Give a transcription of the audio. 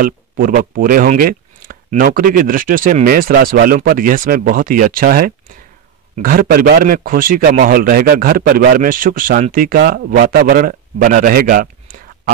पूर्वक पूरे होंगे। नौकरी की दृष्टि से मेष राशि वालों पर यह समय बहुत ही अच्छा है। घर परिवार में खुशी का माहौल रहेगा। घर परिवार में सुख शांति का वातावरण बना रहेगा।